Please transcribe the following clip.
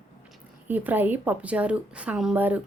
ఈ ఫ్రై, పప్పుచారు, సాంబారు.